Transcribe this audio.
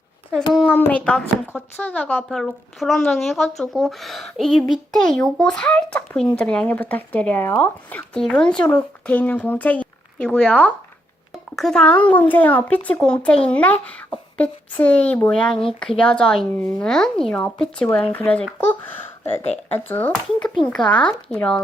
죄송합니다. 지금 거치대가 별로 불안정해가지고 이 밑에 요거 살짝 보이는 점 양해 부탁드려요. 이런 식으로 돼 있는 공책이고요. 그 다음 공책은 어피치 공책인데 어피치 모양이 그려져 있는 이런 어피치 모양이 그려져 있고, 네, 아주 핑크핑크한 이런.